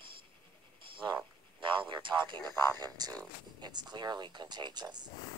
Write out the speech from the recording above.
Look, now we're talking about him too. It's clearly contagious.